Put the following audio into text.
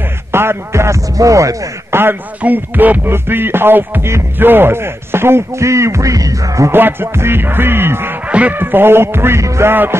I done got smart. I done scooped up Lil D off in yard. Scoop Reed, we watching TV. Flipped for whole three down.